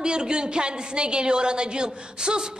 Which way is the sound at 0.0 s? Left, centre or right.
Right.